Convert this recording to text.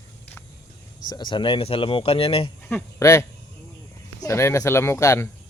Sanay na sa lamukan yan eh. Pre, sanay na sa lamukan.